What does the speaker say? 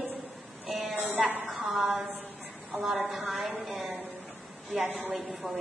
And that caused a lot of time, and we had to wait before we